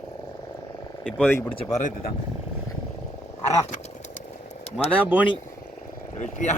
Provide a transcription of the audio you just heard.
இப்போதைக்கு பிடிச்ச பாறை இதுதான். அரா மொத போனி வெற்றியா.